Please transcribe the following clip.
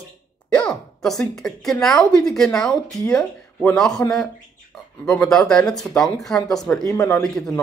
Ja, das sind genau wieder genau die, die nachher, wo wir da denen zu verdanken haben, dass wir immer noch nicht in der